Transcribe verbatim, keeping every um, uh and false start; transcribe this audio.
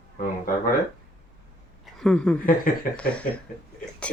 হুম, তারপরে? হুম হুম।